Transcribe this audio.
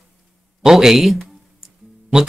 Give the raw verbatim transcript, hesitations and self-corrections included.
O A.